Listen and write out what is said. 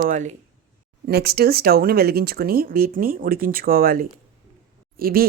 Next స్టవ్ని వెలిగించుకుని వీటిని ఉడికించుకోవాలి. ఇవి.